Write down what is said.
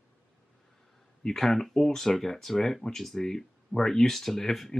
You can also get to it, which is where it used to live.